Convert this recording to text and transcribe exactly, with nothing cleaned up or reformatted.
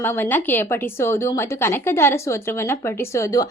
K ಪಠಿಸೋದು ಮತ್ತು ಕನಕಧಾರ ಸ್ತೋತ್ರವನ್ನು ಪಠಿಸೋದು.